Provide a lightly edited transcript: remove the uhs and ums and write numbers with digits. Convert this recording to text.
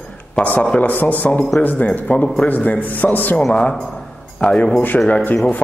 Passar pela sanção do presidente. Quando o presidente sancionar, aí eu vou chegar aqui e vou